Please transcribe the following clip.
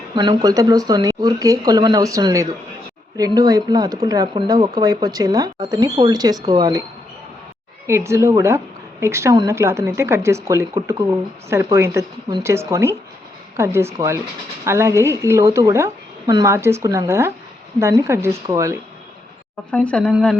మనం కొలత బ్లౌజ్తోని ఊరికే కొలవని అవసరం లేదు. రెండు వైపులా అతుకులు రాకుండా ఒక వైపు వచ్చేలా క్లాత్ని ఫోల్డ్ చేసుకోవాలి. ఎడ్జ్లో కూడా ఎక్స్ట్రా ఉన్న క్లాత్ని అయితే కట్ చేసుకోవాలి. కుట్టుకు సరిపోయేంత ఉంచేసుకొని కట్ చేసుకోవాలి. అలాగే ఈ లోతు కూడా మనం మార్క్ చేసుకున్నాం కదా, దాన్ని కట్ చేసుకోవాలి. పఫ్ హ్యాండ్స్ అనగానే.